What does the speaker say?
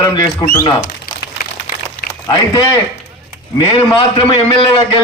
చేసుకుంటున్నా. అయితే నేను మాత్రమే ఎమ్మెల్యేగా.